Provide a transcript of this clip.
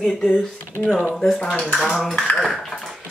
Get this, you know, that's not even down shirt.